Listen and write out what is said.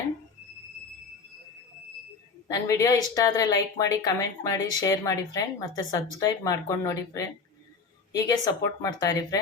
ನನ್ನ ವಿಡಿಯೋ ಇಷ್ಟ ಆದರೆ ಲೈಕ್ ಮಾಡಿ, ಕಮೆಂಟ್ ಮಾಡಿ, ಶೇರ್ ಮಾಡಿ ಫ್ರೆಂಡ್. ಮತ್ತು ಸಬ್ಸ್ಕ್ರೈಬ್ ಮಾಡ್ಕೊಂಡು ನೋಡಿ ಫ್ರೆಂಡ್. ಹೀಗೆ ಸಪೋರ್ಟ್ ಮಾಡ್ತಾಯಿರಿ ಫ್ರೆಂಡ್.